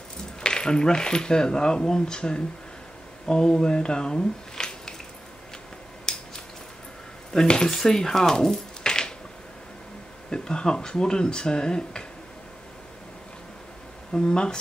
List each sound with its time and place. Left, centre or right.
0.4 s speech: left
6.1 s a sound: centre
7.3 s speech: centre
10.3 s speech: left
14.1 s speech: centre